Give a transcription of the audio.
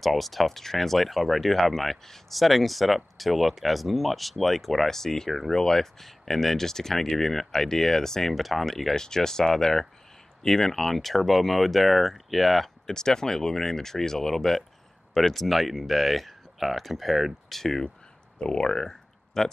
It's always tough to translate. However, I do have my settings set up to look as much like what I see here in real life. And then just to kind of give you an idea, the same baton that you guys just saw there, even on turbo mode there, yeah, it's definitely illuminating the trees a little bit, but it's night and day compared to the Warrior. That